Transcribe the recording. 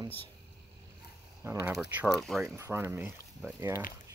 I don't have a chart right in front of me, but yeah.